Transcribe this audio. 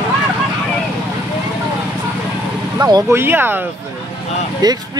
না অগো ইয়া আছে।